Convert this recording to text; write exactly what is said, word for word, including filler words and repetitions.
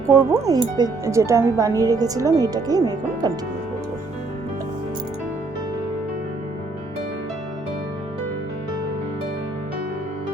করব। এই যেটা আমি বানিয়ে রেখেছিলাম, এটাকেই আমি এখন কন্টিনিউ করব।